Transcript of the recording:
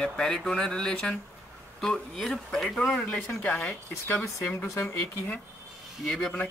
Peritoneal relation. तो ये जो पेरिटोनल रिलेशन क्या है, इसका भी same to same एक ही है, ये भी अपना।